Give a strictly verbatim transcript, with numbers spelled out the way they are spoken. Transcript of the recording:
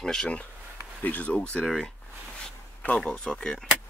Mission features auxiliary, twelve volt socket.